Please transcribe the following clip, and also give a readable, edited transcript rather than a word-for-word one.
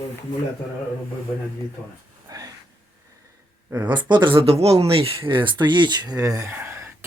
Акумулятора робив би на 2 тони. Господар задоволений, стоїть.